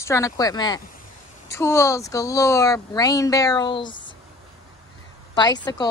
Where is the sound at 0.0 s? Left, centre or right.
Centre.